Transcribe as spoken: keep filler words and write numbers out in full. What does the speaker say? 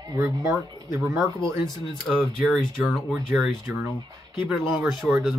Remark the remarkable incidents of Jerry's Journal or Jerry's Journal. Keep it long or short, doesn't